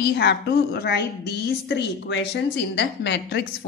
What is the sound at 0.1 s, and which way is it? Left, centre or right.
A woman's voice, left.